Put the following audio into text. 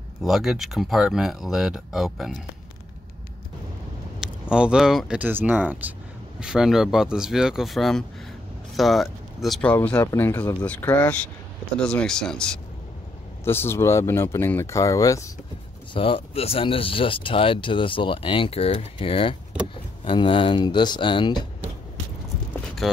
Luggage compartment lid open. Although it is not. A friend who I bought this vehicle from thought this problem was happening because of this crash, but that doesn't make sense. This is what I've been opening the car with. So this end is just tied to this little anchor here, and then this end